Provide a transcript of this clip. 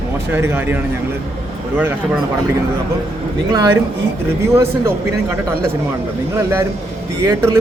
മോശമായ ഒരു കാര്യമാണ്. ഞങ്ങൾ ഒരുപാട് കഷ്ടപ്പാടാണ് പടം പിടിക്കുന്നത്. അപ്പം നിങ്ങളാരും ഈ റിവ്യൂവേഴ്സിന്റെ ഒപ്പീനിയൻ കണ്ടിട്ടല്ല സിനിമ കാണേണ്ടത്. നിങ്ങളെല്ലാവരും തിയേറ്ററിൽ.